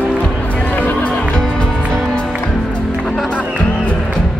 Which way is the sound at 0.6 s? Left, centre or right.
Left.